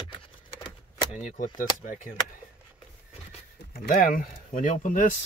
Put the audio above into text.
And you clip this back in. And then when you open this,